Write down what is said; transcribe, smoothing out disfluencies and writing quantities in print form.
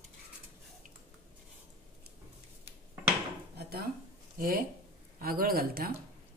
आता हे आगळ घालता.